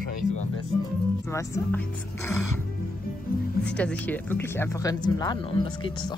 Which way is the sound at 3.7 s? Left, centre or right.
Centre.